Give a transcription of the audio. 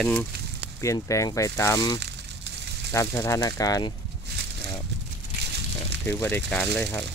เปลี่ยนแปลงไปตามสถานการณ์นะครับ ถือว่าได้การเลยครับ